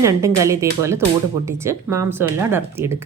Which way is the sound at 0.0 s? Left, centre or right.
Centre.